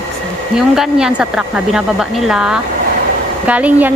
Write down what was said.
Yung ganyan sa truck na binababa nila, galing yan.